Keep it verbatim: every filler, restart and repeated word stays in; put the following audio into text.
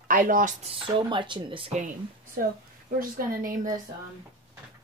I lost so much in this game. So we're just gonna name this, um,